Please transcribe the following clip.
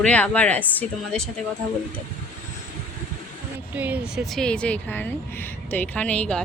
করে আবার আসছি তোমাদের সাথে কথা বলতে। একটু এসেছি এই যে এখানে, তো এখানে এই গাছ।